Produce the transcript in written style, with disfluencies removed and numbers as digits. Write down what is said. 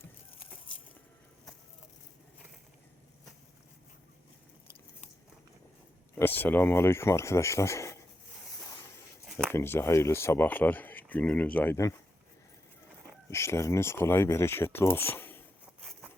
Esselamu Aleyküm arkadaşlar. Hepinize hayırlı sabahlar. Gününüz aydın. İşleriniz kolay, bereketli olsun.